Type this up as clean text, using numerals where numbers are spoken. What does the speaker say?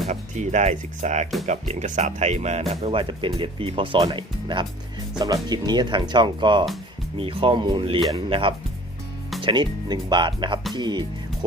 ครับที่ได้ศึกษาเกี่ยวกับเหรียญกษาปณ์ไทยมานะครับไม่ว่าจะเป็นเหรียญปีพศไหนนะครับสำหรับคลิปนี้ทางช่องก็มีข้อมูลเหรียญนะครับ ชนิด 1 บาทนะครับที่